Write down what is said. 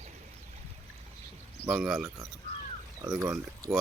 బంగాళాఖాతం. అదిగోండి.